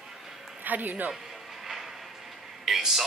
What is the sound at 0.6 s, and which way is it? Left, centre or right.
Speech, right.